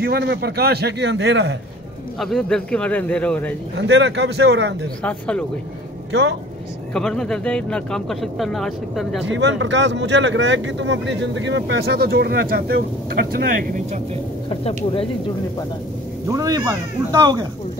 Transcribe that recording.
जीवन में प्रकाश है कि अंधेरा है? अभी तो दर्द के मारे अंधेरा हो रहा है जी। अंधेरा कब से हो रहा है अंधेरा? 7 साल हो गए। क्यों? कमर में दर्द है, ना काम कर सकता, ना आ सकता, ना जा सकता। जीवन प्रकाश, मुझे लग रहा है कि तुम अपनी जिंदगी में पैसा तो जोड़ना चाहते हो, खर्चना है कि नहीं चाहते? खर्चा पूरा है जी, जुड़ नहीं पाता। जुड़ नहीं पाया, उल्टा हो गया। उल्टा।